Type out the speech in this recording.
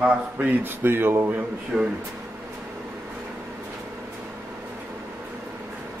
High speed steel over here. Let me show you.